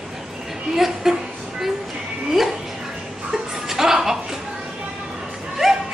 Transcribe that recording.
No. No. Stop.